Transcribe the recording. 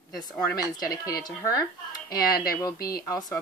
This ornament is dedicated to her, and there will be also a